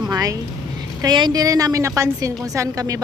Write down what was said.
May. Kaya hindi rin namin napansin kung saan kami.